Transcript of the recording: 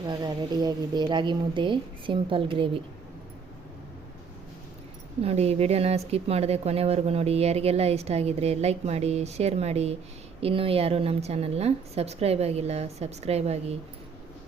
ಇವಾಗ ರೆಡಿಯಾಗಿದೆ ರಾಗಿ ಮುದ್ದೆ ಸಿಂಪಲ್ ಗ್ರೇವಿ. ನೋಡಿ, ವಿಡಿಯೋನ ಸ್ಕಿಪ್ ಮಾಡದೆ ಕೊನೆವರೆಗೂ ನೋಡಿ. ಯಾರಿಗೆಲ್ಲ ಇಷ್ಟ ಆಗಿದರೆ ಲೈಕ್ ಮಾಡಿ, ಶೇರ್ ಮಾಡಿ. ಇನ್ನೂ ಯಾರೂ ನಮ್ಮ ಚಾನಲ್ನ ಸಬ್ಸ್ಕ್ರೈಬ್ ಆಗಿಲ್ಲ, ಸಬ್ಸ್ಕ್ರೈಬ್ ಆಗಿ.